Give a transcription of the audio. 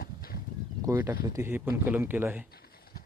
कोय टाकले ते हे पण कलम केलं आहे.